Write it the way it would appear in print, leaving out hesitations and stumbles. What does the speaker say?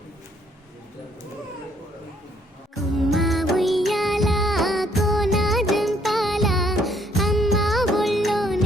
కొమ్మ ఉయ్యాల కోన జంపాల అమ్మ ఒళ్ళో.